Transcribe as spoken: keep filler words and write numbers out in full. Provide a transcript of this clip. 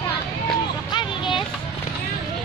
Vlog lagi guys.